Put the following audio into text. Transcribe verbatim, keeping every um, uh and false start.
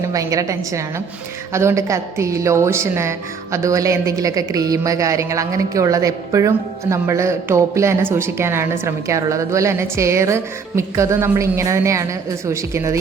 ഭയങ്കര ടെൻഷനാണ്. അതുകൊണ്ട് കത്തി, ലോഷന്, അതുപോലെ എന്തെങ്കിലുമൊക്കെ ക്രീം കാര്യങ്ങൾ അങ്ങനെയൊക്കെ ഉള്ളത് എപ്പോഴും നമ്മൾ ടോപ്പിൽ തന്നെ സൂക്ഷിക്കാനാണ് ശ്രമിക്കാറുള്ളത്. അതുപോലെ തന്നെ ചെയറ് മിക്കതും നമ്മളിങ്ങനെ തന്നെയാണ് സൂക്ഷിക്കുന്നത്.